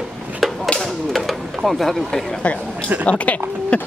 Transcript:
Okay.